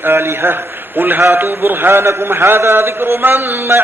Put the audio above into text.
آلهة قل هاتوا برهانكم هذا ذكر من.